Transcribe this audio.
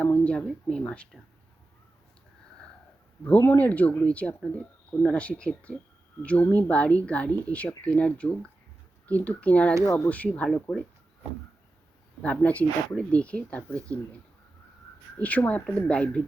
কেমন যাবে মে মাসটা? ভ্রমণের যোগ রয়েছে আপনাদের কন্যা রাশির ক্ষেত্রে। জমি, বাড়ি, গাড়ি এসব কেনার যোগ, কিন্তু কেনার আগে অবশ্যই ভালো করে ভাবনা চিন্তা করে দেখে তারপরে কিনবেন। এই সময় আপনাদের ব্যয় বৃদ্ধি।